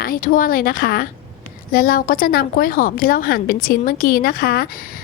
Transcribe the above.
ให้ทั่วเลยนะคะ และเราก็จะนำกล้วยหอมที่เราหั่นเป็นชิ้นเมื่อกี้นะคะ